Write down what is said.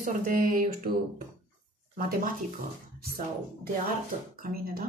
De, eu știu, matematică sau de artă, ca mine, da?